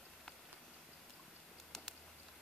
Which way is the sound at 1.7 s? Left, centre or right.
Centre.